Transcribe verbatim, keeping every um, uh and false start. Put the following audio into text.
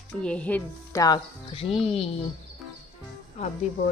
ये है डाकरी, आप भी बहुत।